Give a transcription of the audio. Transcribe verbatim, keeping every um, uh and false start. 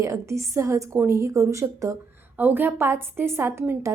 अगदी सहज कोणीही करू शकतं. अवघ्या पाच ते सात मिनिटात.